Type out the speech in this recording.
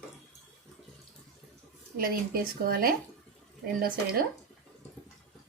ఇలా దింపేసుకోవాలి రెండో సైడు.